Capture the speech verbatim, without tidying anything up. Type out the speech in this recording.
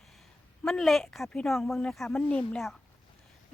มันเละค่ะพี่น้องเบิ่งนะคะ มันนิ่มแล้ว